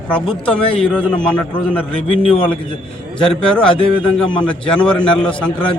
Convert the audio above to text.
ప్రభుత్వమే ఈ రోజున మొన్నటి రోజున రెవెన్యూ వాళ్ళకి జరిపారు. అదేవిధంగా మన జనవరి నెలలో సంక్రాంతి.